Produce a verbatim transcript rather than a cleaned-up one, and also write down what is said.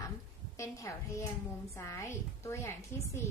เป็นแถวทแยงมุมซ้าย ตัวอย่างที่